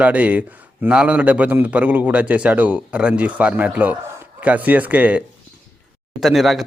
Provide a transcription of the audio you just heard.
ఆడి 479 పరుగులు కూడా చేశాడు రంజీ ఫార్మాట్లో. ఇక సిఎస్కే ఇతని రాక.